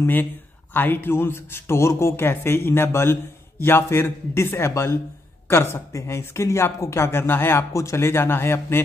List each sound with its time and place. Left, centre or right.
0.0 s speech: left
7.7 s speech: left